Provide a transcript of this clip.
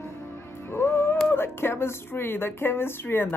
Oh, the chemistry, and